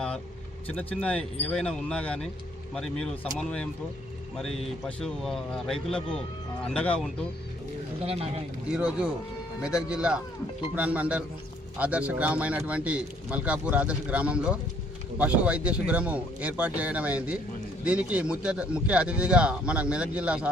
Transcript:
చిన్న చిన్న ఏవైనా ఉన్నా కానీ మరి మీరు సమన్వయంతో మరి పశు రైతులకు అండగా ఉంటూ. ఈరోజు మెదక్ జిల్లా తూప్రాన్ మండల్ ఆదర్శ గ్రామమైనటువంటి మల్కాపూర్ ఆదర్శ గ్రామంలో పశు వైద్య శిబిరము ఏర్పాటు చేయడం అయింది. దీనికి ముఖ్య అతిథిగా మన మెదక్ జిల్లా.